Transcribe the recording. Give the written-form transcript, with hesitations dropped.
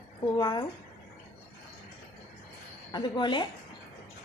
പൂവാകും. അതുപോലെ.